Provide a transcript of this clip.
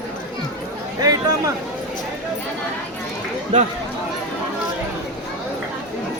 ఏ ఇట్రా అమ్మా. దా.